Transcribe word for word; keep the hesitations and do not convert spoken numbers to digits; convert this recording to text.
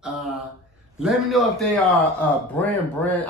Uh, let me know if they are a brand brand.